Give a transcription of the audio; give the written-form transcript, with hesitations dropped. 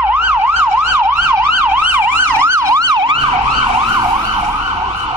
(no speech)